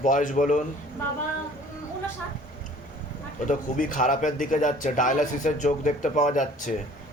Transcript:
বয়স বলুন। বাবা 59। ও তো খুবই খারাপের দিকে যাচ্ছে, ডায়ালিসিসের যোগ দেখতে পাওয়া যাচ্ছে।